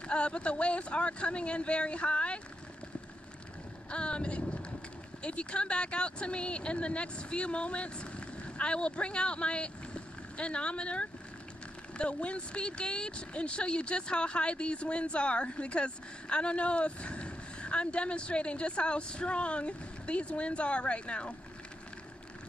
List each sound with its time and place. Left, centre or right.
0.0 s speech: left
3.9 s speech: left